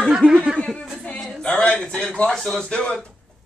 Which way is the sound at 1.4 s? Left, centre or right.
Left.